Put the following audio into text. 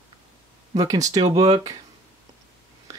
Looking steelbook.